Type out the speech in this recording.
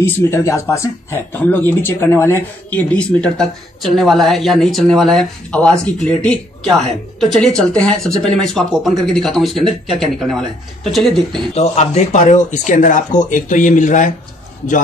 20 metre के आसपास है। तो हम लोग ये भी चेक करने वाले हैं कि ये 20 मीटर तक चलने वाला है या नहीं चलने वाला है, आवाज की क्लियरिटी क्या है। तो चलिए चलते हैं। सबसे पहले मैं इसको आपको ओपन करके दिखाता हूँ इसके अंदर क्या क्या निकलने वाला है। तो चलिए देखते हैं। तो आप देख पा रहे हो इसके अंदर आपको एक तो ये मिल रहा है जो।